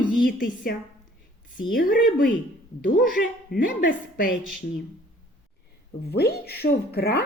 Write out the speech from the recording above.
Отруїтися. Ці гриби дуже небезпечні. Вийшов.